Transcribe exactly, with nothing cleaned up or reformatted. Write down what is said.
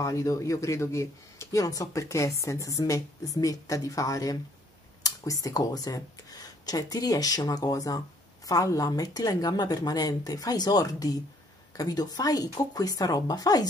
Valido. Io credo che, io non so perché Essence smetta di fare queste cose. Cioè, ti riesce una cosa, falla, mettila in gamma permanente, fai i soldi, capito? Fai con questa roba, fai.